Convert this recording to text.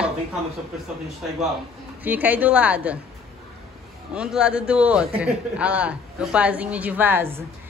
Vem cá, mostrar pro pessoal que a gente tá igual. Fica aí do lado. Um do lado do outro. Olha lá, meu parzinho de vaso.